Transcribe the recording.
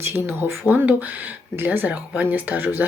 Пенсійного фонду для зарахування стажу.